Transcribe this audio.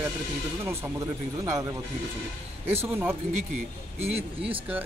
ଫିଙ୍ଗି ଦେଉଛନ୍ତି, ନହେଲେ ସମୁଦ୍ରରେ ଫିଙ୍ଗି ଦେଉଛନ୍ତି, ନାଳରେ ଫିଙ୍ଗି ଦେଉଛନ୍ତି। ଏସବୁ ନ ଫିଙ୍ଗିକି।